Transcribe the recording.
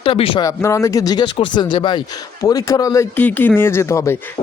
একটা বিষয় আপনারা অনেকে জিজ্ঞেস করছেন যে ভাই পরীক্ষার হলে কি কি নিয়ে যেতে হবে।